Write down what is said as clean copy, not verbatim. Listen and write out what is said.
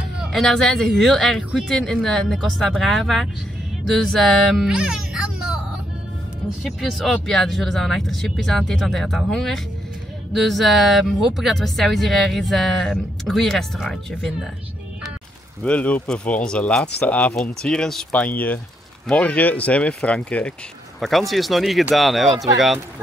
En daar zijn ze heel erg goed in, in de Costa Brava. Dus chipjes op. Ja, dus jullie zijn achter chipjes aan het eten, want hij had al honger. Dus hoop ik dat we straks hier ergens een goed restaurantje vinden. We lopen voor onze laatste avond hier in Spanje. Morgen zijn we in Frankrijk. Vakantie is nog niet gedaan, hè, want we gaan